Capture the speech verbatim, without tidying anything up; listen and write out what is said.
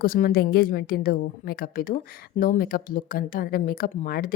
ಕುಸುಮಂದು ಎಂಗೇಜ್ಮೆಂಟಿಂದು makeup ಇದು. No makeup look ಅಂತ, ಅಂದರೆ ಮೇಕಪ್ ಮಾಡದೆ.